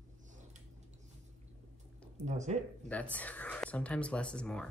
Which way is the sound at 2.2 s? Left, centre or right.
Centre.